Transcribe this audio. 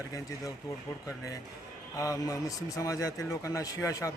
दर्ग्यांची तोडफोड करणे, मुस्लिम समाजातील लोकांना शिव्याशाप.